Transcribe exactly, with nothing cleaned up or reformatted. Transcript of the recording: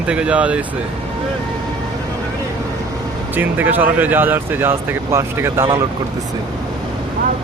থেকে যাওয়া যাইছে, চীন থেকে সরাসরি জাহাজ আসছে, জাহাজ থেকে প্লাস্টিকের দানা লোড করতেছে।